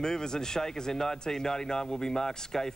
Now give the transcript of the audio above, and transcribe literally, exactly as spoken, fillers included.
Movers and shakers in nineteen ninety-nine will be Mark Scaife.